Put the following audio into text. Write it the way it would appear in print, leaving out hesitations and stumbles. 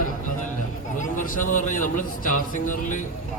അതല്ല, വെറും വർഷ എന്ന് പറഞ്ഞു കഴിഞ്ഞാൽ നമ്മൾ സ്റ്റാർ സിംഗറിൽ.